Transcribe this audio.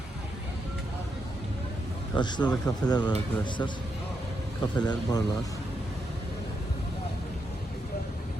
Karşıda da kafeler var arkadaşlar. Kafeler, barlar.